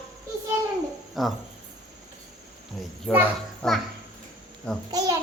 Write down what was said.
ഈശയിലുണ്ട്. ആ, അയ്യോടാ. ആ ആ. കയ്യാണ്.